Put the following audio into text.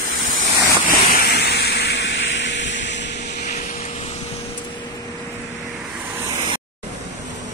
(no speech)